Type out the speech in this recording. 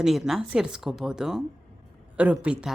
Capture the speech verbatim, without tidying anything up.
ನೀರನ್ನ ಸೇರಿಸ್ಕೋಬೋದು. ರುಬ್ಬಿದ್ದಾಯಿತು.